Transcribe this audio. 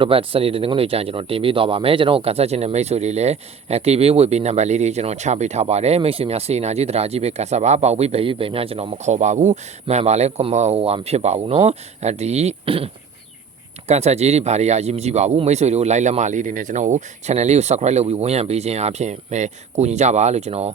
တစ်ပတ်စနေတနင်္ဂနွေကျရင်ကျွန်တော်တင်ပေးသွားပါမယ်ကျွန်တော်ကန်ဆက်ခြင်းနဲ့မိတ်ဆွေတွေလည်း KB ဝေပေးနံပါတ်လေးတွေကျွန်တော်ချပေးထားပါတယ်မိတ်ဆွေများစေနာကြီးတရားကြီးပဲကန်ဆက်ပါပေါက်ပြီးပဲရွပဲများကျွန်တော်မခေါ်ပါဘူးမှန်ပါလဲကွန်ဟိုဟာမဖြစ်ပါဘူးနော်အဲဒီကန်ဆက်ကြီးတွေဘာတွေကအရေးမကြီးပါဘူးမိတ်ဆွေတို့ like လက်မလေးတွေနဲ့ကျွန်တော်ကို channel လေးကို subscribe လုပ်ပြီးဝန်းရံပေးခြင်းအပြင်ပဲကိုညီကြပါလို့ကျွန်တော်။